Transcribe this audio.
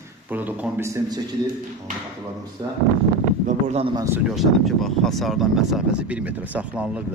Burada da kombi sistem çəkilir. Onu da xatırladım sizə. Və buradan da mən sizə göstərdim ki, bax, hasardan məsafəsi 1 metrə saxlanılıb.